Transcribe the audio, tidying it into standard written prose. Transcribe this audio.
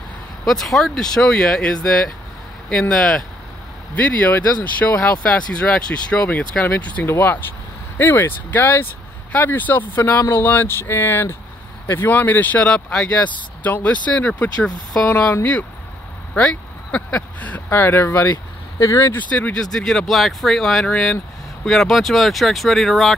What's hard to show you is that in the video, it doesn't show how fast these are actually strobing. It's kind of interesting to watch. Anyways, guys, have yourself a phenomenal lunch, and if you want me to shut up, I guess don't listen or put your phone on mute, right? All right, everybody. If you're interested, we just did get a black Freightliner in. We got a bunch of other trucks ready to rock.